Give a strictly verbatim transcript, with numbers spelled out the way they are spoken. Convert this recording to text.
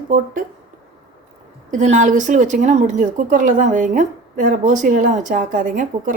போட்டு இது நாலு விசில் வச்சிங்கன்னா முடிஞ்சது. குக்கரில் தான் வைங்க, வேறு போசிலெலாம் வச்சு ஆக்காதீங்க. குக்கர்.